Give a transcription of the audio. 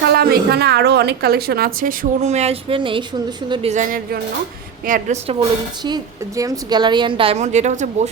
দেখালাম, এখানে আরও অনেক কালেকশন আছে। শোরুমে আসবেন এই সুন্দর সুন্দর ডিজাইনের জন্য। আমি অ্যাড্রেসটা বলে দিচ্ছি, James gallery and diamond, যেটা হচ্ছে।